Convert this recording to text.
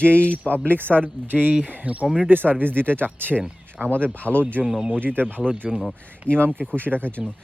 যেই community service দিতে চাচ্ছেন আমাদের ভালোর জন্য, মসজিদের ভালোর জন্য, ইমামকে খুশি রাখার জন্য।